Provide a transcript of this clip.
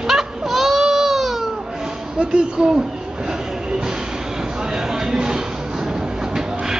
Wat is gewoon.